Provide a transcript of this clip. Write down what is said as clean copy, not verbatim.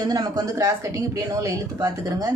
வந்து நமக்கு வந்து கிராஸ் கட்டிங் இப்படியே நூலை இழுத்து பார்த்துக்கிறோங்க.